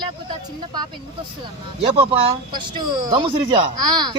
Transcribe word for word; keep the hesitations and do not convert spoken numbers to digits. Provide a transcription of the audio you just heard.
లేకపోతే ఆ చిన్న పాప ఎందుకు వస్తుంది అన్న? ఏ పాప? ఫస్ట్. దమ్ము శ్రీజ. ఆ.